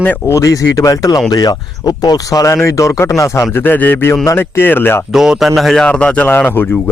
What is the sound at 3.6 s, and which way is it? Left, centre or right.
Speech, left.